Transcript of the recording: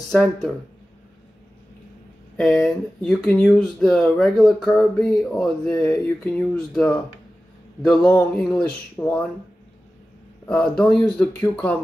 Center. And you can use the regular Kirby, or you can use the long English one. Don't use the cucumber.